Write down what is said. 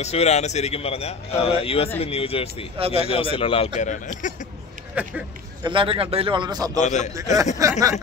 തൃശ്ശൂരാണ് ശരിക്കും പറഞ്ഞ. US-ൽ ന്യൂ ജേഴ്സിയിലുള്ള ആൾക്കാരാണ്. എല്ലാവരും കണ്ടതിൽ വളരെ സന്തോഷം.